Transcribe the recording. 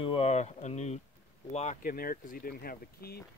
A new lock in there because he didn't have the key.